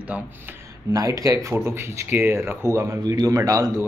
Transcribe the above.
हूँ। नाइट का एक फ़ोटो खींच के रखूँगा मैं, वीडियो में डाल दूँगा।